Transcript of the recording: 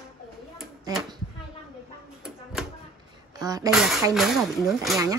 Đây ạ. Đây là khay nướng và vị nướng cả nhà nhé.